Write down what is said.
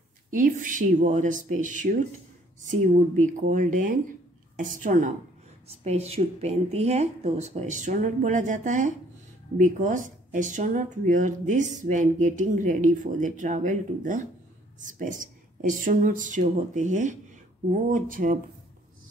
If she wore a space suit, she would be called an astronaut. Space suit पहनती है तो उसको astronaut बोला जाता है, because astronaut wear this when getting ready for the travel to the space. Astronauts जो होते हैं वो जब